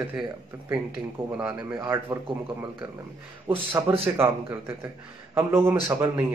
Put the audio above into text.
थे पेंटिंग को बनाने में, आर्ट वर्क को मुकम्मल करने में। वो सब्र से काम करते थे। हम लोगों में सब्र नहीं।